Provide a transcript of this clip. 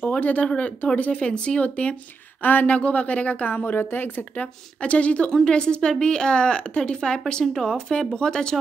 और ज़्यादा थोड़े से फैंसी होते हैं, नगो वगैरह का काम हो रहा था एक्सेट्रा। अच्छा जी, तो उन ड्रेसेस पर भी 35% ऑफ है, बहुत अच्छा।